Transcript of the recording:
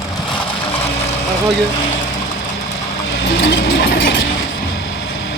നോക്കിയേ.